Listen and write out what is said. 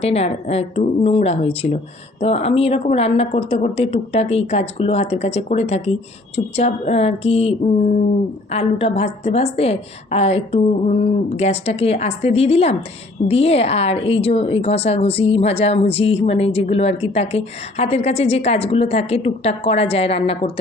Container একটু নোংরা হয়েছিল। তো আমি এরকম রান্না করতে করতে টুকটাক এই কাজগুলো হাতের কাছে করে থাকি। চুপচাপ আর কি আলুটা ভাজতে ভাজতে একটু গ্যাসটাকে আস্তে দিয়ে দিলাম, দিয়ে আর এই যে এই ঘষাঘষি মাজামুজি মানে যেগুলো আর কি থাকে হাতের কাছে যে কাজগুলো থাকে টুকটাক করা যায় রান্না করতে।